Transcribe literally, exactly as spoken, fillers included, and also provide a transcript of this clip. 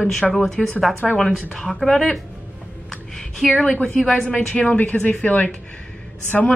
And struggle with too, so that's why I wanted to talk about it here, like with you guys on my channel, because I feel like someone